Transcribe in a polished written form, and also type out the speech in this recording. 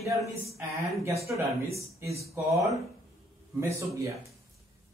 Epidermis and gastrodermis is called mesoglea.